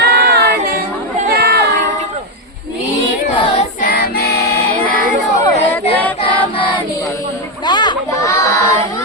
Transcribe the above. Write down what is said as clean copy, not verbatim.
నీకోసమే నన్ను బ్రతకమని.